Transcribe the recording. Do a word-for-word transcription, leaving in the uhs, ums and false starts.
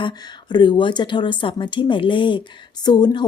หรือว่าจะโทรศัพท์มาที่หมายเลข ศูนย์